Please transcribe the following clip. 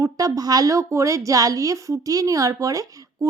গুড়টা ভালো করে জ্বালিয়ে ফুটিয়ে নেওয়ার পরে।